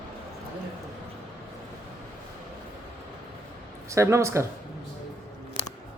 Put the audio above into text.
साहेब नमस्कार.